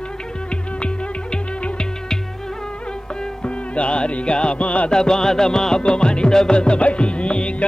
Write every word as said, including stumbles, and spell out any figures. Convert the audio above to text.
గారి గా మాద బాద మా ప మని ద బ ద మ.